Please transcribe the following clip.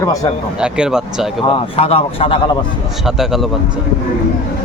বাচ্চা একদম। একের বাচ্চা একেবারে। হ্যাঁ, সাদা সাদা কালো বাচ্চা। সাদা কালো বাচ্চা।